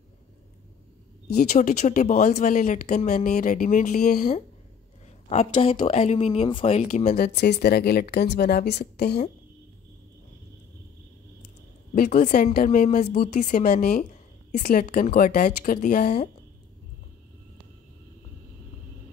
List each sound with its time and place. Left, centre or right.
1.3 s speech: left
5.3 s speech: left
11.9 s speech: left